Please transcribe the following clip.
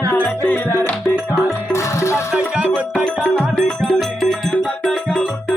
ரெக்கையில ரெண்டு காலு. தத்தக்கா புத்தக்கா நாலு காலு. தத்தக்கா.